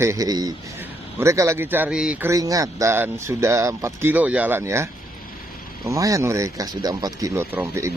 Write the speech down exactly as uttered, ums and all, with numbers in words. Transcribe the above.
Hehe. Mereka lagi cari keringat dan sudah empat kilo jalan ya. Lumayan mereka sudah empat kilo trompe.